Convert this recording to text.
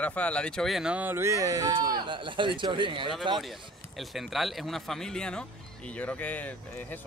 Rafa, la ha dicho bien, ¿no, Luis? La ha dicho bien. Buena memoria. El Central es una familia, ¿no? Y yo creo que es eso.